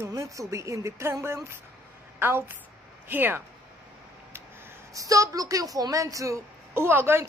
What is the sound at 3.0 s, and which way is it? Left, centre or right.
Music, right.